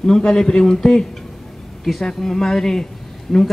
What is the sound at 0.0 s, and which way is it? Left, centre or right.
Speech, centre.